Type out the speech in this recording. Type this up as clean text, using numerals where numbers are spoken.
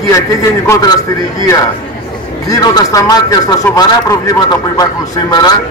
Και γενικότερα στην υγεία, κλείνοντας τα μάτια στα σοβαρά προβλήματα που υπάρχουν σήμερα.